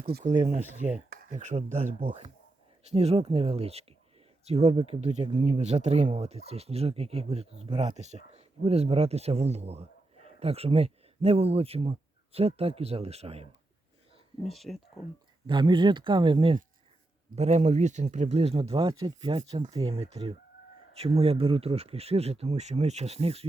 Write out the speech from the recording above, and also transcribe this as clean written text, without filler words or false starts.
Коли в нас є, якщо дасть Бог, сніжок невеличкий, ці горбики будуть як ніби затримувати цей сніжок, який буде тут збиратися, і буде збиратися волога. Так що ми не волочимо, все так і залишаємо. Між рядком. Да, між рядками ми беремо відстань приблизно 25 сантиметрів. Чому я беру трошки ширше? Тому що ми часник свій.